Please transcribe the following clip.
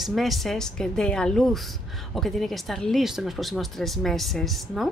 meses que dé a luz o que tiene que estar listo en los próximos 3 meses, ¿no?